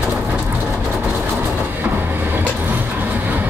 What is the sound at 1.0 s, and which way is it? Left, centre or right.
Train, right.